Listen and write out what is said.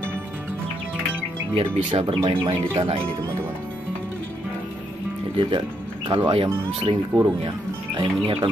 Biar bisa bermain-main di tanah ini teman-teman. Jadi kalau ayam sering dikurung ya, ayam ini akan